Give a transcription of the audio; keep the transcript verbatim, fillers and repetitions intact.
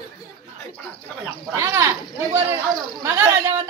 ஏங்க, நீங்க ஒரு மகாராஜா வந்து.